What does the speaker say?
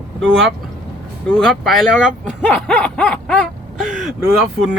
ดูครับ ดูครับไปแล้วครับ ดูครับฝุ่น